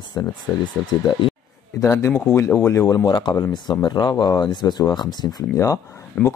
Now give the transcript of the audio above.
السنة السادسة ابتدائي. إذا عندي المكون الأول اللي هو المراقبة المستمرة ونسبتها 50%.